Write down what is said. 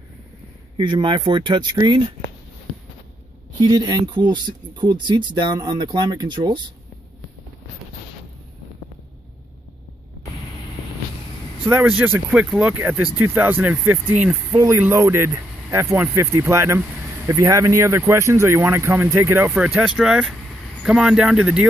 Here's your MyFord touchscreen. Heated and cooled seats down on the climate controls. So that was just a quick look at this 2015 fully loaded F-150 Platinum. If you have any other questions or you want to come and take it out for a test drive, come on down to the dealer.